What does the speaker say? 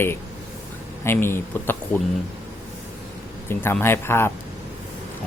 ก ให้มีพุทธคุณ จึงทำให้ภาพ